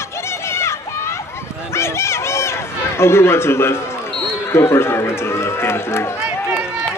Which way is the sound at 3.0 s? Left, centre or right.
Left.